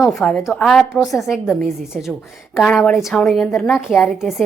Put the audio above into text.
ફાવે તો આ પ્રોસેસ એકદમ ઇઝી છે. જો કાણાવાળી છાવણીની અંદર નાખી આ રીતે.